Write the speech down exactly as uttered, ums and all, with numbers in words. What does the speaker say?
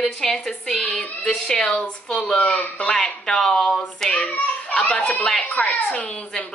A chance to see the shelves full of black dolls and a bunch of black cartoons and